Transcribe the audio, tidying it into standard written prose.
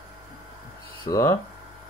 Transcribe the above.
So.